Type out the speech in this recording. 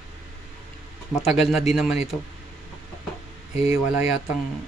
Matagal na din naman ito. Eh wala yatang.